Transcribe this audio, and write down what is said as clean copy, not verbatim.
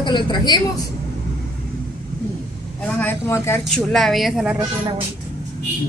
Que lo trajimos. Ahí van a ver cómo va a quedar chula, belleza la rosa de la abuelita.